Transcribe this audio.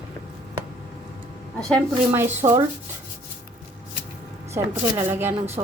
Siyempre may salt. Siyempre lalagyan ng salt.